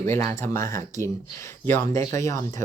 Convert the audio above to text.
เวลาทำมาหากิน ยอมได้ก็ยอมเถอะ